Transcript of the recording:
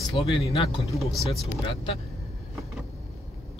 Sloveniji nakon Drugog svjetskog rata.